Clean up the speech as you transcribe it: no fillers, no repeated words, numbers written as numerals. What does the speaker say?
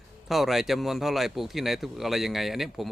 เท่าไหร่จำนวนเท่าไหร่ปลูกที่ไหนอะไรยังไง อันนี้ผม